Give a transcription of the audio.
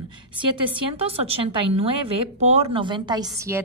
789 por 97.